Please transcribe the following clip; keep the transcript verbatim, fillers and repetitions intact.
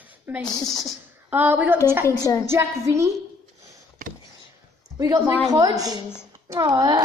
Maybe. Uh, we got Jack, Don't think so. Jack Vinny. We got Luke Viney Hodge. Oh,